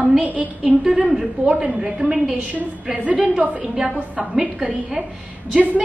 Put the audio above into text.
हमने एक interim report and recommendations President of India को सबमिट करी है, जिसमें।